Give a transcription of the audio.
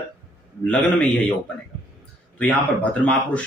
लग्न में यह योग बनेगा। तो यहाँ पर भद्र महापुरुष।